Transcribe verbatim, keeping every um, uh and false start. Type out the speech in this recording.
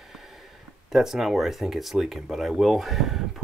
That's not where I think it's leaking, but I will